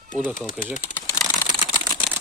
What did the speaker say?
O da kalkacak.